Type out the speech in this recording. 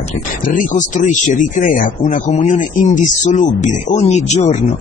Ricostruisce, ricrea una comunione indissolubile ogni giorno.